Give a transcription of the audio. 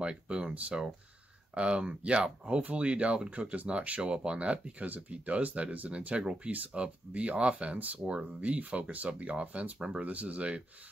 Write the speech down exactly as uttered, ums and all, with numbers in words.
Mike Boone. So, um, yeah, hopefully Dalvin Cook does not show up on that, because if he does, that is an integral piece of the offense, or the focus of the offense. Remember, this is a